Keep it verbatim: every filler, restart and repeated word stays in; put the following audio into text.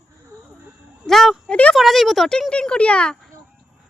যাও, এদিকে পড়া যাইব তো, টিং টিং করিয়া।